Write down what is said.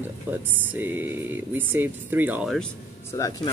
Let's see, we saved $3, so that came out.